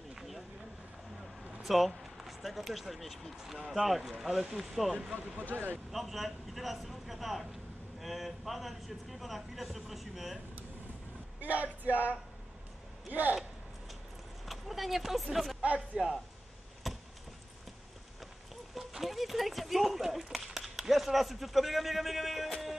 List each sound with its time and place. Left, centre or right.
0.1 s a sound: centre
1.6 s speech: centre
3.5 s speech: centre
3.8 s speech: centre
5.5 s speech: centre
5.9 s speech: centre
11.4 s speech: right
14.4 s a sound: centre
15.6 s speech: right
16.8 s a sound: centre
18.8 s speech: centre